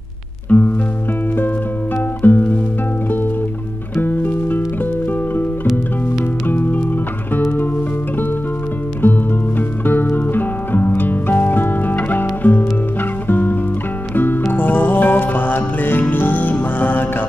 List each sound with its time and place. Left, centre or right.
0.5 s music: left
2.2 s music: left
4.0 s music: left
6.4 s music: left
9.6 s music: left